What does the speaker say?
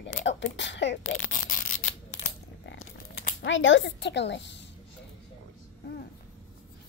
Get it open perfect. My nose is ticklish.